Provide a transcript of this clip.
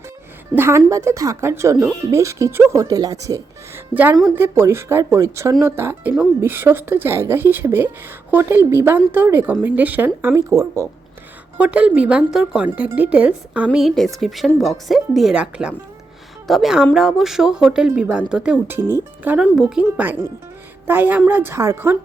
ধানবাদে থাকার জন্য বেশ কিছু হোটেল আছে, যার মধ্যে পরিষ্কার পরিচ্ছন্নতা এবং বিশ্বস্ত জায়গা হিসেবে হোটেল বিবান্তর রেকমেন্ডেশন আমি করব। হোটেল বিবান্তর কন্ট্যাক্ট ডিটেলস আমি ডেসক্রিপশন বক্সে দিয়ে রাখলাম। তবে আমরা অবশ্য হোটেল বিবান্ততে উঠিনি, কারণ বুকিং পাইনি। তাই আমরা ঝাড়খণ্ড।